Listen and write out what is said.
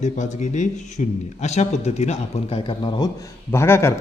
5 गेले 0. अशा पद्धतीनं आपण काय करणार आहोत, भागाकार.